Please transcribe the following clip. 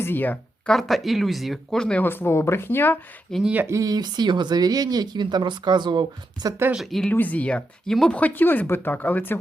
Карта ілюзії. Кожне його слово брехня, і всі його завірення, які він там розказував, це теж ілюзія. Йому б хотілося би так, але цього.